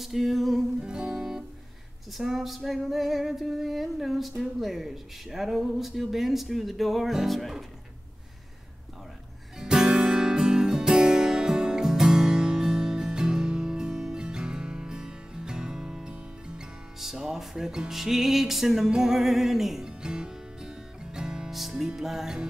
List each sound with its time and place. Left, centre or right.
0.0 s speech: centre
0.7 s music: centre
2.1 s speech: centre
9.6 s music: centre
19.9 s music: centre